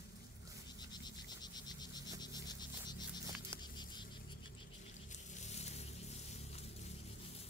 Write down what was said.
(no speech)